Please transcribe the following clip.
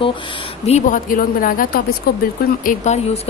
भी बहुत ग्लोइंग बनाएगा। तो आप इसको बिल्कुल एक बार यूज़।